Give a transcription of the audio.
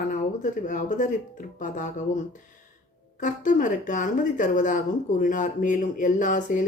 அவதரித்திருப்பதாகவும் கர்த்தமருக்கு அனுமதி தருவதாகவும் கூறினார். மேலும் எல்லா செயல்.